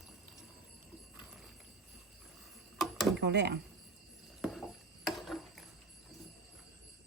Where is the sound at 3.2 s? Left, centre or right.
Right.